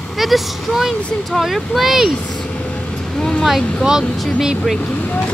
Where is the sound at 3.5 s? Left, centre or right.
Centre.